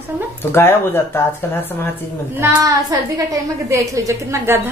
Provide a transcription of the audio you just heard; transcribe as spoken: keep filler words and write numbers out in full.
समय तो गायब हो जाता है। आजकल हर समय हर चीज मिलता है ना। सर्दी का टाइम में देख लीजिए कितना गधा।